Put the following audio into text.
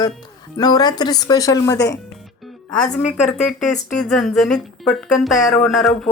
नवरात्री स्पेशलमध्ये आज मी करते टेस्टी, झणझणीत, पटकन तयार होणारा.